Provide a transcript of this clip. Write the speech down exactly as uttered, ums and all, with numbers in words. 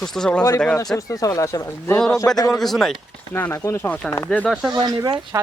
সুস্থ সবল আছে দেখা যাচ্ছে, সুস্থ সবল আছে, কোনো রোগ ব্যাধি কোনো কিছু নাই। না না, কোনো সমস্যা নাই। যে দর্শক ভাই নিবে।